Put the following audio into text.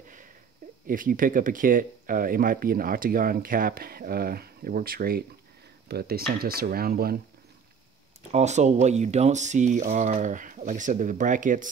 If you pick up a kit, it might be an octagon cap. It works great, but they sent us a round one. Also, what you don't see are, like I said, the brackets.